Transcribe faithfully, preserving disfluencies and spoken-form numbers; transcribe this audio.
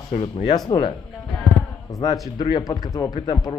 Абсолютно. Ясно ли? Да. Значи, другия път, като ме питам първо.